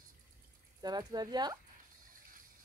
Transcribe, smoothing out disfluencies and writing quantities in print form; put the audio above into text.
Ça va, tout va bien?